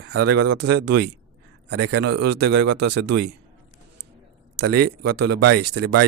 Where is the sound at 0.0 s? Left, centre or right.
Right.